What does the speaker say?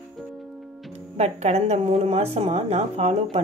but கடந்த 3 மாதமாக நான் ஃபாலோ